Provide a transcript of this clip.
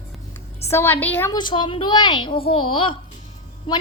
สวัสดีท่านผู้ชมด้วย โอ้โห